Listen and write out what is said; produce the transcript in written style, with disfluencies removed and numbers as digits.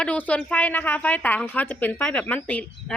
มาดูส่วนไฟนะคะ ไฟตาของเขาจะเป็นไฟแบบ multi